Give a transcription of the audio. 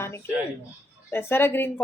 దానికి పెసర గ్రీన్.